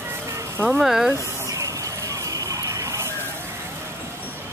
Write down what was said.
Almost.